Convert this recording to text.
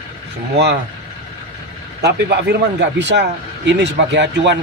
Semua. Tapi Pak Firman nggak bisa ini sebagai acuan.